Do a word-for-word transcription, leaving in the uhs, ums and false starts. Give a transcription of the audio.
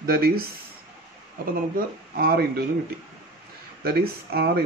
That is, അപ്പോൾ നമുക്ക് R into എന്ന് കിട്ടി. That is R.